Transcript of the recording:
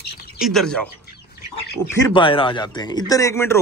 इधर जाओ, वो फिर बाहर आ जाते हैं। इधर एक मिनट।